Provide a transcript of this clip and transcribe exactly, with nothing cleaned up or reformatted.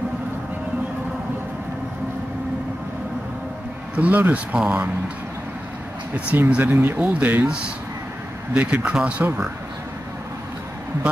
The Lotus Pond. It seems that in the old days they could cross over.